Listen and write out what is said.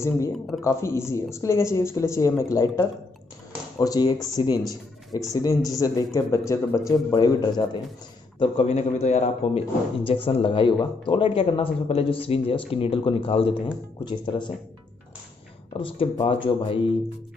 भी है और काफ़ी ईजी है। उसके लिए क्या चाहिए, उसके लिए चाहिए हमें एक लाइटर और चाहिए एक सिरिंज। एक सिरिंज जिसे देख कर बच्चे तो बच्चे बड़े भी डर जाते हैं। तो कभी ना कभी तो यार आपको इंजेक्शन लगा ही होगा। तो ऑलराइट, क्या करना, सबसे पहले जो सिरिंज है उसकी नीडल को निकाल देते हैं कुछ इस तरह से। और उसके बाद जो भाई